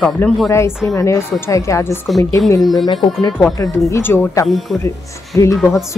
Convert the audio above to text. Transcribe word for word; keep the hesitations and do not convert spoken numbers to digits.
Problem हो रहा है, इसलिए मैंने सोचा है कि आज उसको mid day meal में मैं कोकोनट वाटर दूंगी जो टमी को रियली बहुत।